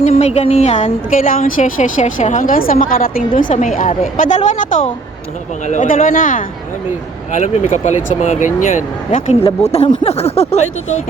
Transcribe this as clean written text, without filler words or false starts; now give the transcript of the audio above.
Yung may ganiyan, kailangan share, share, share, share hanggang sa makarating dun sa may-ari. Padalwa na to. Pangalawa. Padalwa na. Alam niyo, may kapalit sa mga ganyan. Kaya kinilabutan naman ako. Ay, totoo.